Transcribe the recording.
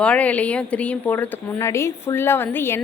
வாழை இலையும் திரியும் போடுறதுக்கு முன்னாடி ஃபுல்லாக வந்து எண்ணெய்.